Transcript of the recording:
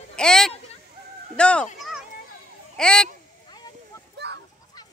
एक, दो, एक।